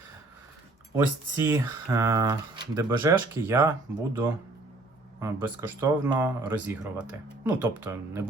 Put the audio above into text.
Ось ці ДБЖшки я буду безкоштовно розігрувати. Ну, тобто, не